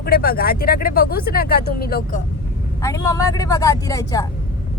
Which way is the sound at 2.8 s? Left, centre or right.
Centre.